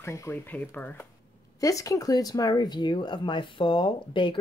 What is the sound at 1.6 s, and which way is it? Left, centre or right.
A woman's voice, left.